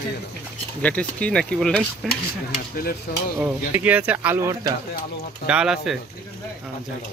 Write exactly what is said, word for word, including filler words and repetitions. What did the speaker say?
গ্যাটিস কি নাকি বললেন? প্লেট সহ। ও, কি আছে? আলু ভর্তা, ডাল আছে। আচ্ছা।